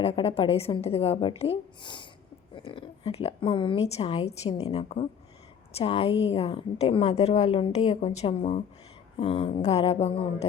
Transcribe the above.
అక్కడక్కడ పడేసి ఉంటుంది కాబట్టి అట్లా మా మమ్మీ చాయ్ ఇచ్చింది నాకు. చాయ్ ఇక అంటే మదర్ వాళ్ళు ఉంటే ఇక కొంచెం గారాబంగా ఉంటుంది.